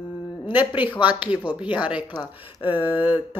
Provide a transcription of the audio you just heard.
Neprihvatljivo bi ja rekla.